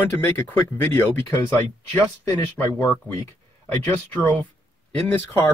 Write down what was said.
To make a quick video because I just finished my work week. I just drove in this car.